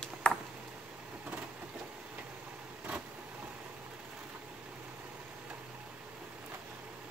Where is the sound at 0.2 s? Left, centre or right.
Centre.